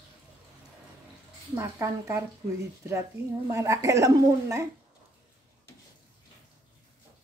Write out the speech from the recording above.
Makan karbohidrat iki marake lemu neh.